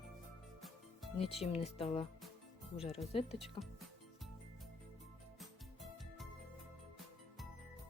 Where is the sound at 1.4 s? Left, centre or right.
Centre.